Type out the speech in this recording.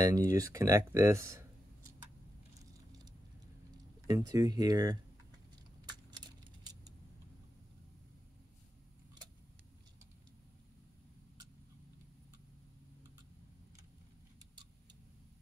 And you just connect this into here.